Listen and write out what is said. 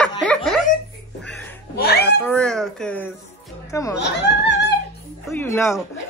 Like, what? What? Yeah, for real, because come on now. Who you know?